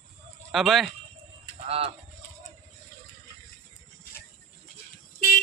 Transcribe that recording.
હા ભાઈ. હા.